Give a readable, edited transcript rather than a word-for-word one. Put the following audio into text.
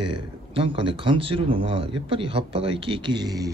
なんかね、感じるのは、やっぱり葉っぱが生き生き。